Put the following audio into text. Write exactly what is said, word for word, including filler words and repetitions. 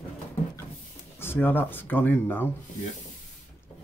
See how that's gone in now? Yeah.